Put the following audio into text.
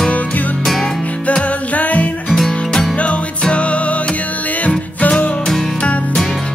You get the line. I know it's all you live for. I think.